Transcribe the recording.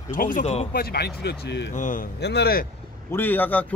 저기서 교복 바지 많이 줄였지. 옛날에 우리 아까.